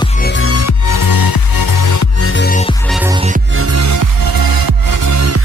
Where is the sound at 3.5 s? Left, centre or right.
Right.